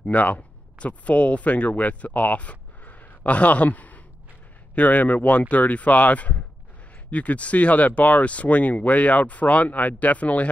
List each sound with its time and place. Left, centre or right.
0.0 s speech: left